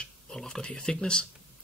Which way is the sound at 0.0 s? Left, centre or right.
Centre.